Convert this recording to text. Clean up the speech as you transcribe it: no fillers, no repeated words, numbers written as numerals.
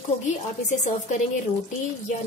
होगी। आप इसे सर्व करेंगे रोटी या।